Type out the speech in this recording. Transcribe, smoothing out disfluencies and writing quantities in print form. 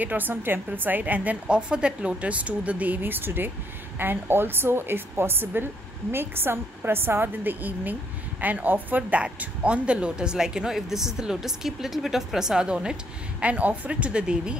Or some temple side, and then offer that lotus to the Devis today. And also, if possible, make some prasad in the evening and offer that on the lotus. Like, you know, if this is the lotus, keep little bit of prasad on it and offer it to the Devi.